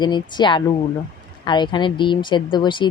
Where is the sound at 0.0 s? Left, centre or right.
Centre.